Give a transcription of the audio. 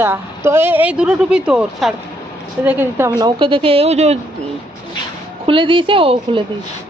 তো এই দুটো টুপি তোর, ছাড়, দেখে দিতে হবে না। ওকে দেখে এও যে খুলে দিয়েছে, ও খুলে দিয়েছে।